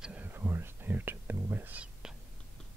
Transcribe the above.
Forest here to the west.